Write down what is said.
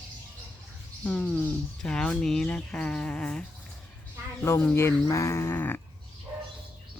เช้านี้นะคะ ลมเย็นมาก